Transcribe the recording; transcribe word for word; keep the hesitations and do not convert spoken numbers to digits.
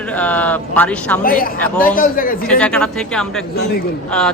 বাড়ির সামনে এবং সে জায়গাটা থেকে আমরা একটু আহ,